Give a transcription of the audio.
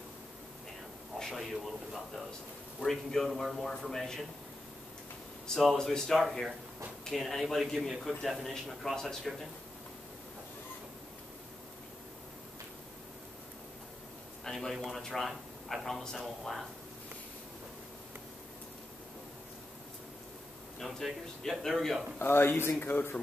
And I'll show you a little bit about those, where you can go to learn more information. So as we start here, can anybody give me a quick definition of cross-site scripting? Anybody want to try? I promise I won't laugh. No takers? Yep, there we go. Using code from